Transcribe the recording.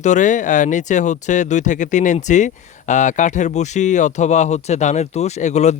ভিতরে নিচে হচ্ছে 2 থেকে 3 ইঞ্চি কাঠের বুশি অথবা হচ্ছে ধানের তুষ এগুলো।